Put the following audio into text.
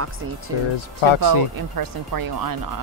Proxy to vote in person for you on